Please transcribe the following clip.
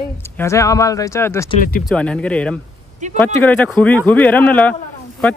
यहाँ चाहिँ अमाल रहेछ, दोस्तीले टिप्छु भने के अरे हेरौँ कतिको रहेछ। खुबी खुबी हेरौँ न ल। कति।